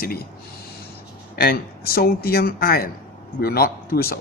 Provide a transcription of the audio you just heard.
And sodium ion will not do so.